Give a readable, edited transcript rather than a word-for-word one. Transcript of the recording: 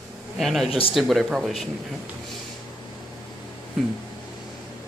And I just did what I probably shouldn't have.